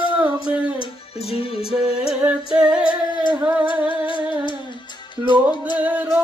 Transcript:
में जी लेते हैं लोग।